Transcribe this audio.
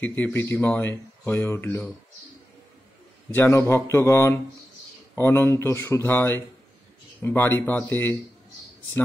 প্রীতিময় হয়ে উঠল, যেন ভক্তগণ অনন্ত সুধায় বাড়ি পাতে।